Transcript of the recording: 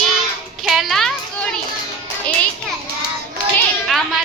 খেলা করি এই আমার।